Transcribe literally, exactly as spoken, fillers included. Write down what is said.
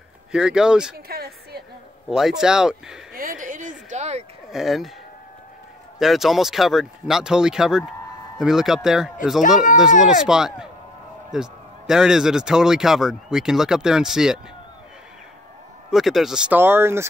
Here it goes. You can kind of see it now. Lights out. And it is dark. And there, it's almost covered. Not totally covered. Let me look up there. There's a little, there's a little spot. There's, there it is. It is totally covered. We can look up there and see it. Look at, there's a star in the